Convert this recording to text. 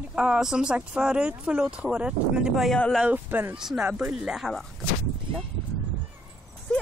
Ja, som sagt förut, förlåt håret, men det är bara jag la upp en sån där bulle här bakom. Ja.